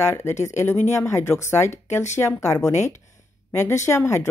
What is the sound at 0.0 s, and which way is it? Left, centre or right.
Speech, left.